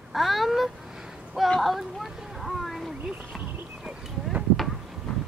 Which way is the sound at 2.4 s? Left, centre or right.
Centre.